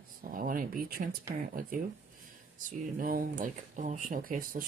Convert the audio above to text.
So I want to be transparent with you, so you know, like, oh, okay, so